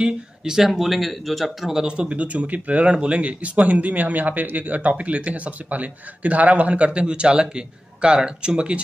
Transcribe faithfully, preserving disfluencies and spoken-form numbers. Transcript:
इसे हम बोलेंगे, जो चैप्टर होगा दोस्तों विद्युत चुंबकीय प्रेरण बोलेंगे इसको हिंदी में। हम यहाँ पे एक टॉपिक लेते हैं सबसे पहले कि धारा वहन करते हुए चालक के कारण चुंबकीय।